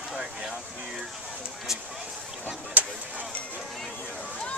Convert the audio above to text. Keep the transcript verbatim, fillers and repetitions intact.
Back out here. I mean, you know.